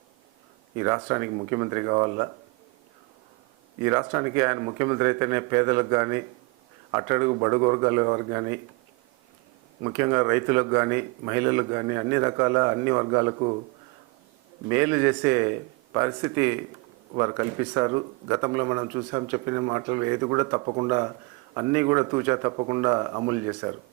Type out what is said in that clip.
ఈ రాష్ట్రానికి ముఖ్యమంత్రి కావాలా. ఈ రాష్ట్రానికి ఆయన ముఖ్యమంత్రి అయితేనే పేదలకు కానీ, అట్టడుగు బడుగు వర్గాల వారికి కానీ, ముఖ్యంగా రైతులకు కానీ, మహిళలకు కానీ, అన్ని రకాల అన్ని వర్గాలకు మేలు చేసే పరిస్థితి వారు కల్పిస్తారు. గతంలో మనం చూసాం, చెప్పిన మాటలు ఏది కూడా తప్పకుండా అన్నీ కూడా తూచా తప్పకుండా అమలు చేశారు.